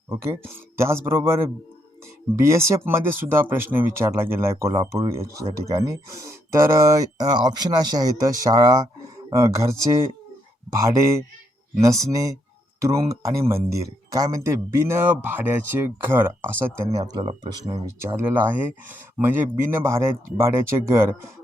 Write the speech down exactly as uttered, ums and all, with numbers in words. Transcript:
Okay. त्याचबरोबर बी S एफमध्ये सुद्धा प्रश्न विचारला गेला आहे कोल्हापूर या ठिकाणी. तर ऑप्शन असे आहेत: शाळा, घरचे भाडे नसणे, तुरुंग आणि मंदिर. काय म्हणते? बिन भाड्याचे घर असा त्यांनी आपल्याला प्रश्न विचारलेला आहे. म्हणजे बिन भाड्या भाड्याचे घर.